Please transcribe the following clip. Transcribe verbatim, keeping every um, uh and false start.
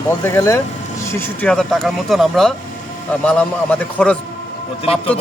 বলতে গেলে ছেষট্টি হাজার টাকার মতন আমরা মালাম আমাদের খরচ। অতিরিক্ত।